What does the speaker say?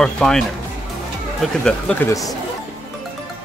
Finer. Look at this.